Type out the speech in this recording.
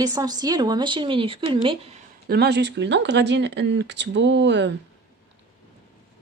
L'essentiel هو ماشي ال minuscule mais ال majuscule. Donc غادي نكتبو.